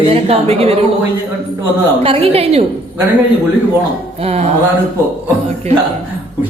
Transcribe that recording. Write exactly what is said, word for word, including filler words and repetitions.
വൈകുന്നേരമൊക്കെ ആവുമ്പോഴേക്ക് വരുള്ളൂ. പോയി വന്നതാണ്. കറങ്ങി കഴിഞ്ഞു. കറങ്ങി കഴിഞ്ഞു, പുള്ളിക്ക് പോണം, അതാണ് ഇപ്പോ. ഓക്കെ.